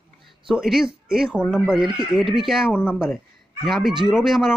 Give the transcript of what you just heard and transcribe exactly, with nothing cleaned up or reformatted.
So it is a whole number, यानी कि eight भी क्या है, होल नंबर है। यहाँ भी जीरो भी हमारा।